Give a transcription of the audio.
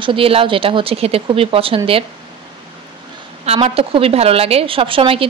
দিয়ে লাউ, যেটা হচ্ছে খেতে খুবই পছন্দের, আমার তো খুবই ভালো লাগে সবসময়।